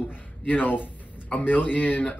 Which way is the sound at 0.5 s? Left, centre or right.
Left.